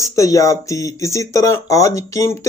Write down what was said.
दस्तयाब थी। इसी तरह आज कीमतें।